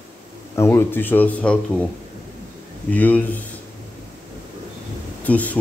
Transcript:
I'm going to teach us how to use two.